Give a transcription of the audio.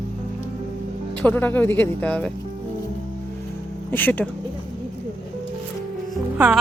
ছোটটাকে ওইদিকে দিতে হবে। সেটা হ্যাঁ।